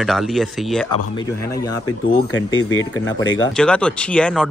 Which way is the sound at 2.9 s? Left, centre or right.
Left.